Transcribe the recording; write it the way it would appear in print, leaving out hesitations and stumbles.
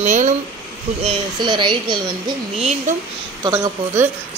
மேலும் சில ரயில்கள் வந்து மீண்டும் தொடங்க போகுது.